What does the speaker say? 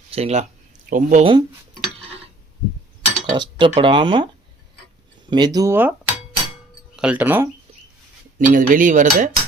சரிங்களா? ரொம்பவும் கஷ்டப்படாமல் மெதுவாக கழட்டணும். நீங்கள் அது வெளியே வரதை.